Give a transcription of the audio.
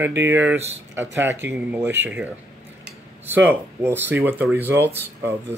Grenadiers attacking the militia here. So we'll see what the results of